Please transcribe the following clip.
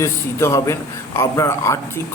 স্থিত হবেন। আপনার আর্থিক।